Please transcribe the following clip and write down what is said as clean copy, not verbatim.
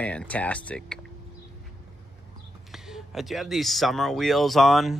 Fantastic. I do have these summer wheels on.